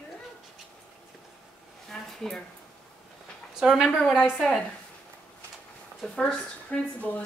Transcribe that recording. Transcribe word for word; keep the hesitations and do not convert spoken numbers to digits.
Half here. So remember what I said. The first principle